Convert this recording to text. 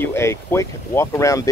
You a quick walk around.